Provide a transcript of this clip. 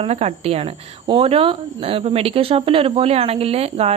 കട്ടിയാണ്. ഓരോ ഇപ്പോൾ മെഡിക്കൽ ഷോപ്പിൽ ഒരുപോലെയാണെങ്കിൽ.